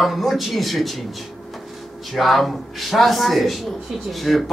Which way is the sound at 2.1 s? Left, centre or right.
Centre.